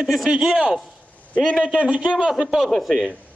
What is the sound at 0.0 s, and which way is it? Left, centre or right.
Speech, centre.